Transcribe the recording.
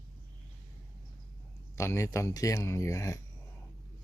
ตอนนี้ตอนเที่ยงอยู่ฮะ